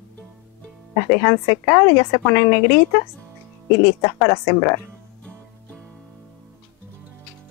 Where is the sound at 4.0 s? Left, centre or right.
Left.